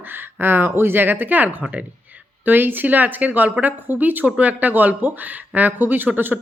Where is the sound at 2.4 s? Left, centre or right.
Right.